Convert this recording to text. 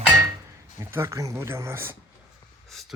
І так він буде у нас.